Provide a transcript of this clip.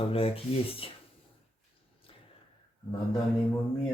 Як есть. На даний момент.